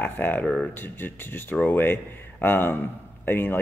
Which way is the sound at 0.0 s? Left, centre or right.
Left.